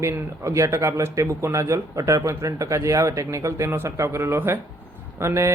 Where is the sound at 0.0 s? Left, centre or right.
Right.